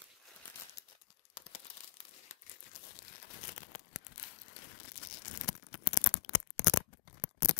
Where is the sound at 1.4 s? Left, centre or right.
Left.